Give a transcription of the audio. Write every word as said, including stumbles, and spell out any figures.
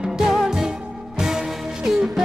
Darling, you.